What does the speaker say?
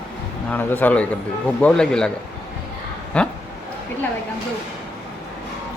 નાણે તો ચાલુ કરી દીધું. ભૂખ બહુ લાગી લાગે. હા. કેટલા વાગ્યા આમ જોઉં?